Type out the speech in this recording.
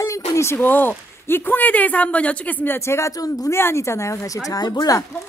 살림꾼이시고 이 콩에 대해서 한번 여쭙겠습니다. 제가 좀 문외한이잖아요. 사실 잘 몰라.